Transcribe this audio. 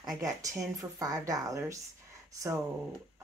I got 10 for $5. So